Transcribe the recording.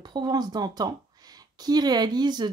Provence d'antan qui réalise